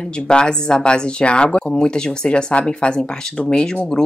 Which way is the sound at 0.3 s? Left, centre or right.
Centre.